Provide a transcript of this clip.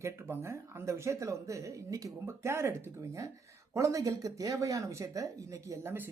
கேட்டிருப்பாங்க. அந்த விஷயத்தில் வந்து இன்னைக்கு ரொம்ப கேர் எடுத்துக்குவீங்க. குழந்தைகளுக்கு தேவையான விஷயத்த இன்னைக்கு எல்லாமே.